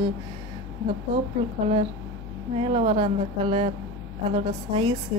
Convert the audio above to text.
அந்த purple colour மேலே வர அந்த கலர், அதோட சைஸு.